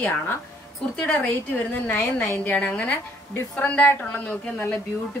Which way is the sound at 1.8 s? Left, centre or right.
Left.